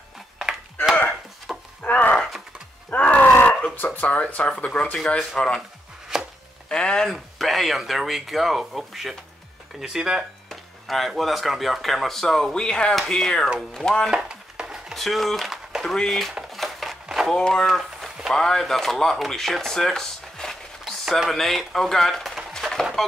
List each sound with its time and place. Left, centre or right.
1.8 s groan: left
2.9 s wail: left
3.8 s speech: left
6.7 s speech: centre
7.1 s speech: centre
10.5 s speech: centre
14.1 s a sound: centre
15.0 s a sound: centre
15.9 s speech: centre
16.5 s a sound: centre
17.3 s speech: centre
21.0 s speech: centre
22.6 s a sound: centre